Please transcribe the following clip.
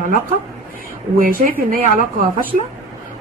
العلاقة وشايف ان هي علاقة فاشلة.